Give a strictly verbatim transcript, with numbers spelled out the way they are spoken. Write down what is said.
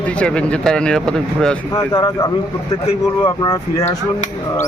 চাইবেন যে তারা নিরাপদে ঘুরে আসুক। হ্যাঁ, তারা, আমি প্রত্যেককেই বলবো আপনারা ফিরে আসুন। আহ,